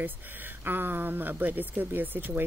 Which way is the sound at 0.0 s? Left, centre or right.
Right.